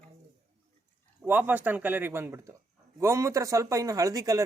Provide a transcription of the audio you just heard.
ವಾಪಸ್ ತನ್ನ ಕಲರಿಗೆ ಬಂದ್ಬಿಡ್ತು. ಗೋಮೂತ್ರ ಸ್ವಲ್ಪ ಇನ್ನು ಹಳದಿ ಕಲರ್.